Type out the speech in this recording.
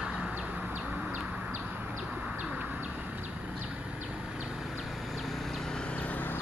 (no speech)